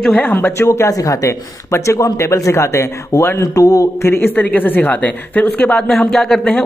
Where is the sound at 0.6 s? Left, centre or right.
Left.